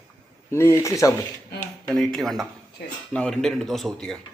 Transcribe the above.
நீ இட்லி சாப்பிடு, எனக்கு இட்லி வேண்டாம். நான் ரெண்டே ரெண்டு தோசை ஊற்றிக்கிறேன்.